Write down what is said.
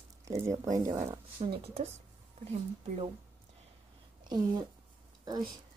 Les digo, pueden llevar muñequitos. Por ejemplo, ay,